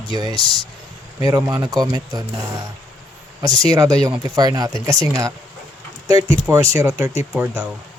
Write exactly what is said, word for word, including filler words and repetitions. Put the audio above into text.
Is mayroong mga nag-comment doon na masisira daw yung amplifier natin kasi nga thirty-four zero thirty-four daw.